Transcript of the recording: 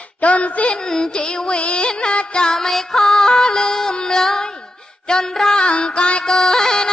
จนสิ้นชีวิตนะจะไม่ขอลืมเลย จนร่างกายเกิน